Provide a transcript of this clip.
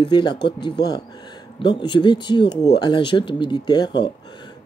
La Côte d'Ivoire. Donc, je vais dire à la junte militaire.